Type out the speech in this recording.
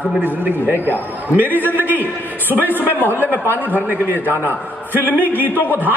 मेरी जिंदगी है क्या? मेरी जिंदगी सुबह सुबह मोहल्ले में पानी भरने के लिए जाना, फिल्मी गीतों को।